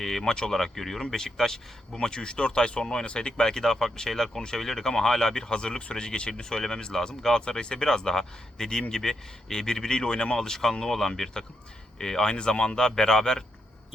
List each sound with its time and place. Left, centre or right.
0.0 s speech: centre; by 3.5 s left
3.5 s speech: centre
5.3 s speech: left
7.9 s speech: centre
12.3 s speech: left